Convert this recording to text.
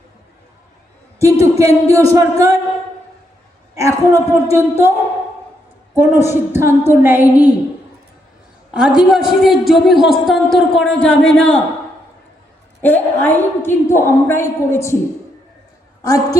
কিন্তু কেন্দ্রীয় সরকার এখনো পর্যন্ত কোনো সিদ্ধান্ত নেয়নি। আদিবাসীদের জমি হস্তান্তর করা যাবে না, এ আইন কিন্তু আমরাই করেছি। আজকে।